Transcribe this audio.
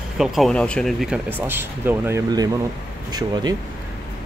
كنلقاو هنا عاوتاني البيكان SH، نبداو هنايا من اليمين ونمشيو غاديين.